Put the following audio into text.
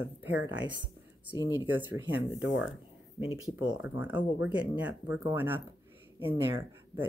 Paradise. So you need to go through him, the door. Many people are going, oh, well, we're getting up, we're going up in there. But